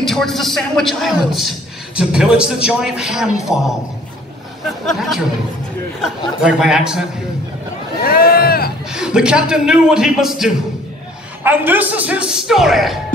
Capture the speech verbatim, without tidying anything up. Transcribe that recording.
Towards the Sandwich Islands to pillage the giant ham farm. Naturally. Like my accent? Yeah! The captain knew what he must do. And this is his story.